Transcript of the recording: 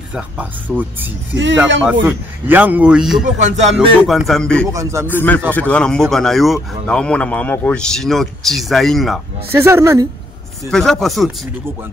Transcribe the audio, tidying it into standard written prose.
César Pasoti, César Pasoti, yango yi. Loboko ya Nzambe. Loboko ya Nzambe. Semaine prochaine toza na mboka na yo, naomona mama moko Junior Chizainga. César nani? César Pasoti.